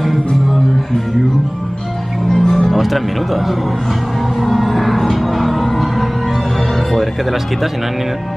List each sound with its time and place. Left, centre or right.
2.2 s music: centre
2.5 s speech: centre
4.4 s music: centre